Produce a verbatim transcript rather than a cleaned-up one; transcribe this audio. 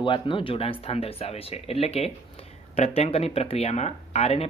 શરૂઆતનું જોડાણ સ્થાન દર્શાવે છે. એટલે કે પ્રત્યાંકનની પ્રક્રિયામાં આરએનએ.